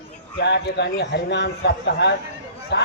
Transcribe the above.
त्या ठिकाणी हरिनाम सप्ताहात.